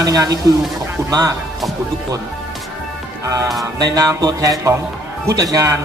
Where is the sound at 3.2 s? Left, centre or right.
Right.